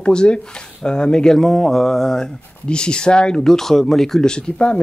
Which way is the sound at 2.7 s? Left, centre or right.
Centre.